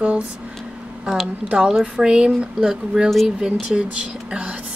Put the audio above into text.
Dollar frame look really vintage. Oh, it's